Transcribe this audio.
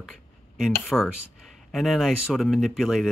In first, and then I sort of manipulated.